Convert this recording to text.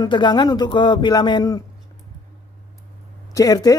Tegangan untuk ke filamen CRT.